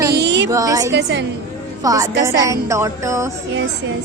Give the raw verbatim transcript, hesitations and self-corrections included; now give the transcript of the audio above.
Deep Guys. Discussion. Father and daughter. Yes yes.